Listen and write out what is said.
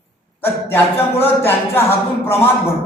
तर त्याच्यामुळं त्यांच्या हातून प्रमाद घडतो.